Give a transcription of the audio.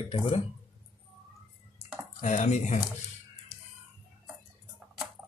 একটা করে। হ্যাঁ, আমি হ্যাঁ।